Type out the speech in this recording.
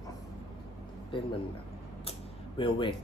เต้นมันแบบ velvet.